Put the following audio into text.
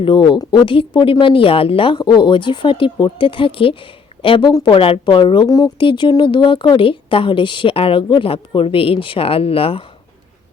লোক অধিক পরিমাণ ইয়া আল্লাহ ও ওজিফাটি পড়তে থাকে এবং পড়ার পর রোগ মুক্তির জন্য দোয়া করে, তাহলে সে আরোগ্য লাভ করবে ইনশাআল্লাহ।